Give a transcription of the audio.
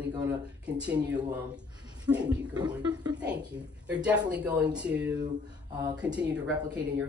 Going to continue. Thank you, girlie. Thank you. They're definitely going to continue to replicate in your